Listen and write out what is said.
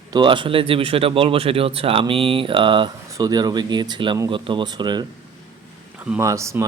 তো আসলে যে বিষয়টা বলবো সেটি হচ্ছে, আমি সৌদি আরবে গিয়েছিলাম গত বছরের মার্চ।